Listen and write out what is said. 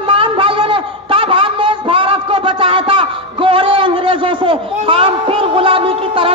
भाइयों ने, तब हमने इस भारत को बचाया था गोरे अंग्रेजों से। हम फिर गुलामी की तरफ।